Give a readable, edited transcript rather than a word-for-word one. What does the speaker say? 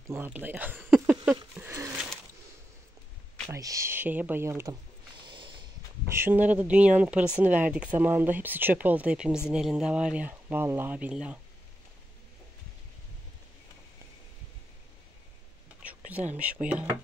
Ablaya. Ay şeye bayıldım. Şunlara da dünyanın parasını verdik zamanında. Hepsi çöp oldu hepimizin elinde var ya. Vallahi billahi. Çok güzelmiş bu ya.